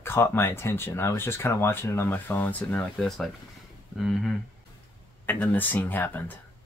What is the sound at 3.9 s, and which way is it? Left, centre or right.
Speech, centre.